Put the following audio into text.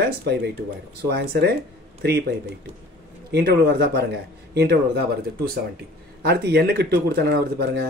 Plus pi by 2 ஆகிடும். So answer 3 pi by 2. Interval வருதா பாருங்கள். இன்டர்வல் வருதா? வருது, 270. அடுத்து என்னுக்கு 2 கொடுத்தா என்ன வருது பாருங்கள்.